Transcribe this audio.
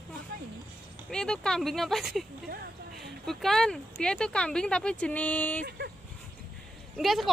Apa ini? Ini tuh kambing apa sih? Bukan, dia itu kambing tapi jenis enggak.